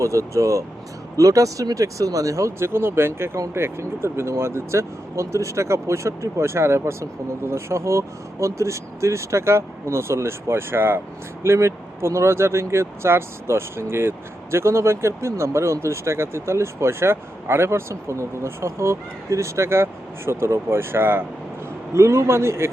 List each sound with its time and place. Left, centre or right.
0.0 s speech: right
21.9 s speech: right